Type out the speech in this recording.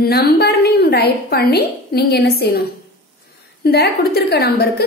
Number name right பண்ணி நீங்க என்ன செய்யணும், இந்த கொடுத்திருக்க நம்பருக்கு.